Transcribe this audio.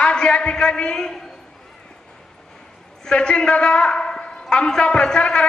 आज या ठिकाणी सचिन दादा आमचा प्रचार करायला.